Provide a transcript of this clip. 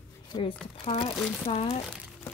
Here's the pot inside.